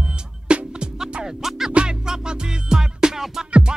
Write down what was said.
My property is my.